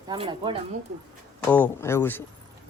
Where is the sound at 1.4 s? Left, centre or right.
Centre.